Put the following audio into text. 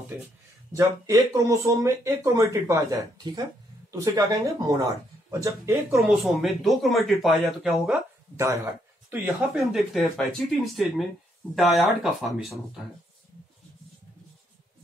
होते हैं। जब एक क्रोमोसोम में एक क्रोमेटिड पाया जाए, ठीक है, तो उसे क्या कहेंगे? मोनाड। और जब एक क्रोमोसोम में दो क्रोमेटिड पाया जाए तो क्या होगा? डायाड। तो यहां पे हम देखते हैं पैचिटीन स्टेज में डायाड का फॉर्मेशन होता है।